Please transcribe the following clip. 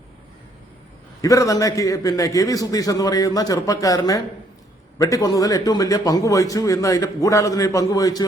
ഇവരെ തന്നെ പിന്നെ KV Sudheesh എന്ന് പറയുന്ന ചെറുപ്പക്കാരനെ വെട്ടിക്കൊന്നതിൽ ഏറ്റവും വലിയ പങ്കുവഹിച്ചു എന്ന്, അതിന്റെ ഗൂഢാലോചനയിൽ പങ്കുവഹിച്ചു.